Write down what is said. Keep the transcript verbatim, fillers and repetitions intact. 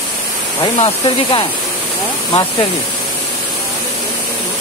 भाई मास्टर जी कहाँ है? मास्टर जी।